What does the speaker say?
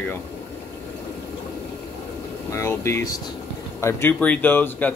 You go. My old beast. I do breed those. Got